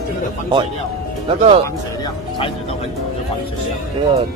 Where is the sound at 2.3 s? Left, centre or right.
Left.